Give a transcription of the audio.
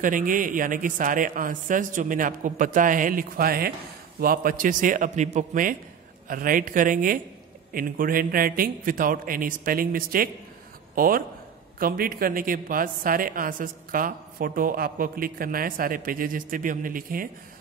करेंगे, यानी कि सारे आंसर्स जो मैंने आपको बताए हैं, लिखवाए हैं, वो आप अच्छे से अपनी बुक में राइट करेंगे in good handwriting without any spelling mistake. और कंप्लीट करने के बाद सारे आंसर्स का फोटो आपको क्लिक करना है, सारे पेजेस जितने भी हमने लिखे हैं।